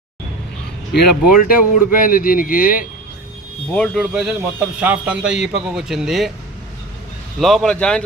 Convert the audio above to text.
ఈడ బోల్టే ఊడిపోయింది. దీనికి బోల్ట్ ఊడిపోయింది, మొత్తం షాఫ్ట్ అంతా ఈ పక్కకు వచ్చింది. లోపల జాయింట్.